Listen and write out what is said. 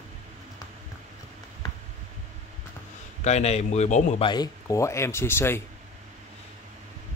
Cây này 14 17 của MCC.